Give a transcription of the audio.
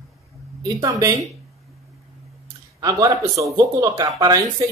E também, agora, pessoal, vou colocar para enfeitar.